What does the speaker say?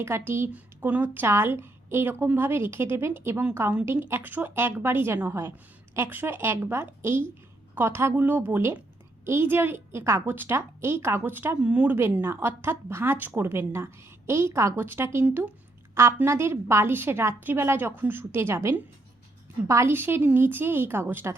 কাঠি, কোনো চাল এইরকমভাবে রেখে দেবেন এবং কাউন্টিং 101 বারই যেন হয়। 101 বার এই কথাগুলো বলে এই যে কাগজটা, এই কাগজটা মুড়বেন না, অর্থাৎ ভাঁজ করবেন না। এই কাগজটা কিন্তু আপনাদের বালিশের, রাত্রিবেলা যখন শুতে যাবেন বালিশের নিচে এই কাগজটা।